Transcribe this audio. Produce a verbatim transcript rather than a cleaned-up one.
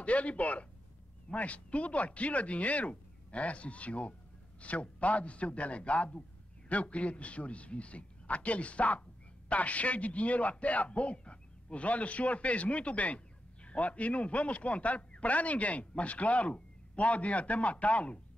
Dele embora. Mas tudo aquilo é dinheiro? É, sim, senhor. Seu padre, seu delegado, eu queria que os senhores vissem. Aquele saco tá cheio de dinheiro até a boca. Pois olha, o senhor fez muito bem. Ó, e não vamos contar pra ninguém. Mas claro, podem até matá-lo.